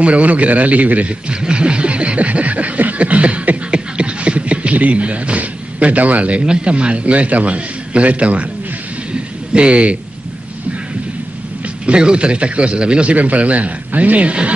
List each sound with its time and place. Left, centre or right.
0.0 s speech: right
1.3 s a sound: centre
9.1 s rain: right
11.8 s speech: centre